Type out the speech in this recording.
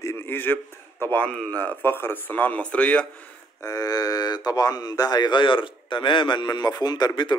In Egypt، طبعا فخر الصناعة المصرية. طبعا ده هيغير تماما من مفهوم تربية.